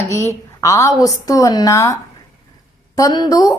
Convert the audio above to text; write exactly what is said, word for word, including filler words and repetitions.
ಆ ವಸ್ತುವನ್ನ ತಂದು.